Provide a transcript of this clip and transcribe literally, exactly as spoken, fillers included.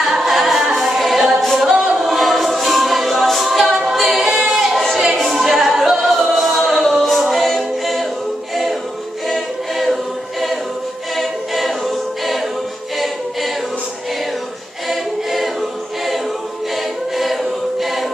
I could almost feel nothing change at all.